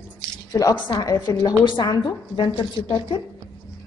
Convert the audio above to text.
في ال ox، في ال horse عنده ventral tubercle.